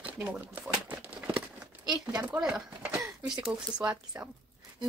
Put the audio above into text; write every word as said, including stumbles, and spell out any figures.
Не мога да го отворя. И Дядо Коледа. Вижте колко са сладки само.